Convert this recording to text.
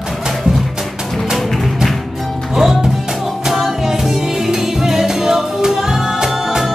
Con mi compadre ahí sí medio.